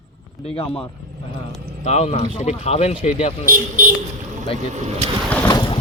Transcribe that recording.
এদিকে আমার। হ্যাঁ, তাও না, সেটি খাবেন, সেইটি আপনার বাইকে তুলবেন।